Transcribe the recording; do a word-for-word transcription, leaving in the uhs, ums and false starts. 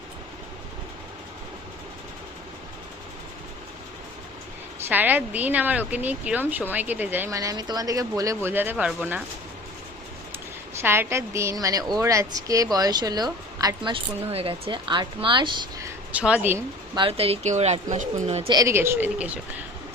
সারা দিন আমার ওকে নিয়ে কীরম সময় কেটে যায়, মানে আমি তোমাদেরকে বলে বোঝাতে পারবো না। সারাটা দিন, মানে ওর আজকে বয়স হলো আট মাস পূর্ণ হয়ে গেছে, আট মাস ছ দিন, বারো তারিখে ওর আট মাস পূর্ণ হয়েছে। এদিকে এসো, এদিকে এসো।